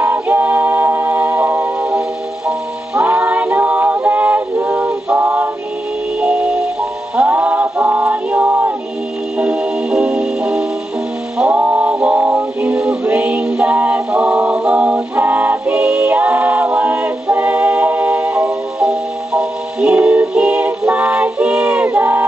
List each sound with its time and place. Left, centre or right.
0.0 s music: right
1.8 s music: centre
3.1 s a sound: right
6.2 s music: centre
9.4 s music: centre